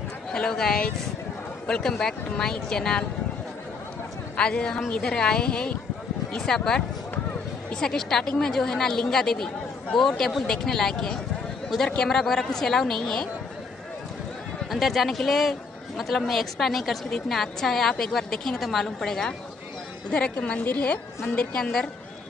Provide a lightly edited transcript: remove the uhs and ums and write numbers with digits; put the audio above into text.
Hello guys, welcome back to my channel. आज हम इधर आए हैं ईसा पर। ईसा के स्टार्टिंग में जो है ना लिंगा देवी, वो टेम्पल देखने लायक है। उधर कैमरा वगैरह कुछ अलाउ नहीं है अंदर जाने के लिए, मतलब मैं एक्सप्लेन नहीं कर सकती, इतना अच्छा है। आप एक बार देखेंगे तो मालूम पड़ेगा। उधर एक मंदिर है, मंदिर के अंदर।